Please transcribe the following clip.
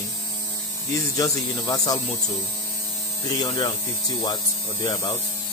This is just a universal motor, 350 watts or thereabouts.